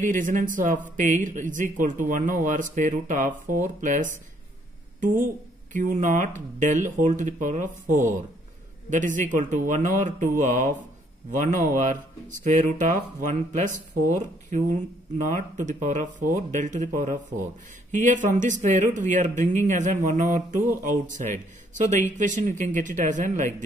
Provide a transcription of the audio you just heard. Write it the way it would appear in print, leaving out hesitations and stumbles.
Resonance of pair is equal to 1 over square root of 4 plus 2 q naught del whole to the power of 4, that is equal to 1 over 2 of 1 over square root of 1 plus 4 q naught to the power of 4 del to the power of 4. Here from this square root we are bringing as an 1 over 2 outside. So the equation you can get it as an like this.